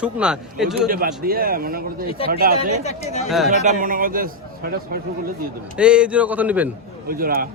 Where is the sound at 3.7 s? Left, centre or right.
Right.